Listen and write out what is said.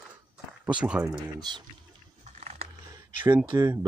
Posłuchajmy więc. Święty